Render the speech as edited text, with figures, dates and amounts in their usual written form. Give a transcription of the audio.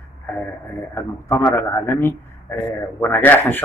المؤتمر العالمي ونجاح إن شاء.